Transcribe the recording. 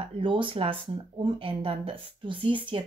Loslassen, umändern. Du siehst jetzt